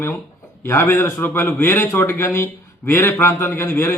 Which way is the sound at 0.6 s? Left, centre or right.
Left.